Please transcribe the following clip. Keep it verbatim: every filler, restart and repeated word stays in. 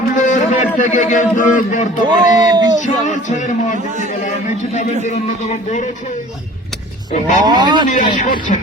বাবলুর bat থেকে কিন্তু বর্তমানে বিশাল ছয়ের মার দেখতে পেলাম। এই টুর্নামেন্টের অন্যতম বড় ছয়। বাবলু কিন্তু নিরাশ করছেন।